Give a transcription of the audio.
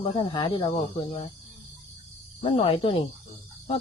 บ่ทันหาเด้ล่ะ เว้าเพิ่นว่า มันหน่อยตัวนี้